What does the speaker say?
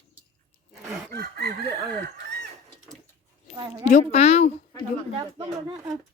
เยอะเอาเลย ยุบเอา ยุบ จับต้องเลยนะ